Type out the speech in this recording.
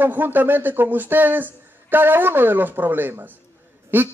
Conjuntamente con ustedes cada uno de los problemas. Y